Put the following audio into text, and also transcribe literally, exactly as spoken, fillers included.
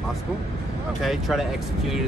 Possible. Okay, try to execute it.